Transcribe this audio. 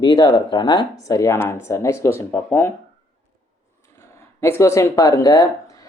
B தான் அதற்கான சரியான answer. Next question பார்ப்போம். நெக்ஸ்ட் கொஸ்டின் பாருங்க.